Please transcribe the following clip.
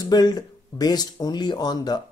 Built based only on the